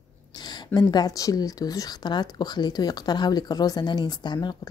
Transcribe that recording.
من بعد شللته زوج خطرات وخليته يقطر. هاوليك الروز أنا اللي نستعمل. قلت.